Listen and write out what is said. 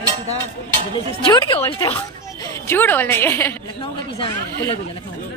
झूठ क्यों बोलते हो? झूठ बोल रही है। लखनऊ का पिज़्ज़ा है, खुला पिज़्ज़ा लखनऊ।